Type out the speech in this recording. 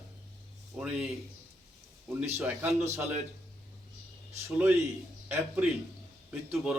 উনি 1951 সালের 16ই এপ্রিল মৃত্যুবরণ।